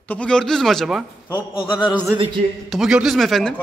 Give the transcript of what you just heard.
Topu gördünüz mü acaba? Top o kadar hızlıydı ki. Topu gördünüz mü efendim?